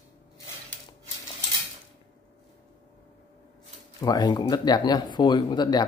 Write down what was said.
Ngoại hình cũng rất đẹp nhá, phôi cũng rất đẹp.